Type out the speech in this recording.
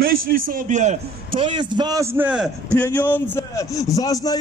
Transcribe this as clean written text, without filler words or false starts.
Myśli sobie, to jest ważne, pieniądze, ważna.